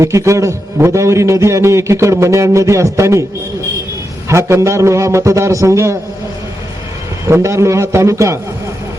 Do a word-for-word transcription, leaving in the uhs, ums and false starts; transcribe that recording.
एकीकड गोदावरी नदी आणि एकीकड मन्याड नदी असताना हा कंधार लोहा मतदारसंघ, कंधार लोहा तालुका.